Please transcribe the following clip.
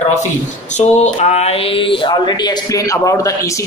So I already explained about the ECG.